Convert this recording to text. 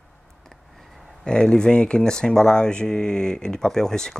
Ele vem aqui nessa embalagem de papel reciclado.